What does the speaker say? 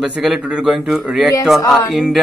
Basically today going to react on Indian.